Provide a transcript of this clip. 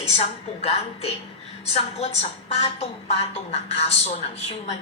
Isang puganteng sangkot sa patong-patong na kaso ng human